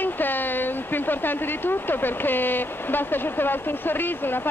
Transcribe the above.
È più importante di tutto perché basta certe volte un sorriso, una